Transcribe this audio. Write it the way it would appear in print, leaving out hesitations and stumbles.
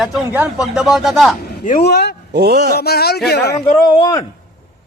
તો ઊંઘ્યા ને પગ દબાવતા હતા. એવું હે? ઓવે. તો અમારે સારું કહેવાય. કરો ઓન.